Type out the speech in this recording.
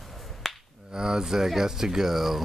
Oh, Zach has to go.